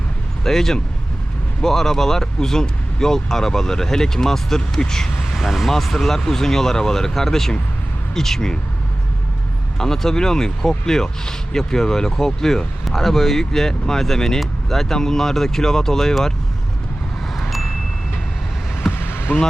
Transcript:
Dayıcım, bu arabalar uzun yol arabaları. Hele ki Master 3. Yani Master'lar uzun yol arabaları. Kardeşim içmiyor. Anlatabiliyor muyum? Kokluyor. Yapıyor böyle, kokluyor. Arabaya yükle malzemeni. Zaten bunlarda da kilowatt olayı var. Bunlar